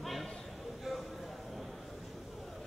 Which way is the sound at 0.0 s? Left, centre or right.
Centre.